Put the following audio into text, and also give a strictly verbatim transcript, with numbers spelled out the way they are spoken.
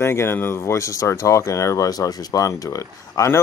Thinking, and the voices start talking, and everybody starts responding to it. I know.